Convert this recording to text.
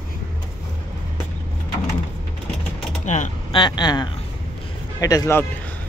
It is locked.